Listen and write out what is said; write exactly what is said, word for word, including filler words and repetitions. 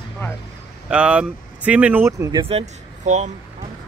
Ähm, zehn Minuten. Wir sind vorm